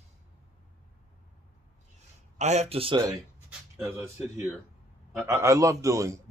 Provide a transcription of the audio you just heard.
I have to say, as I sit here, I love doing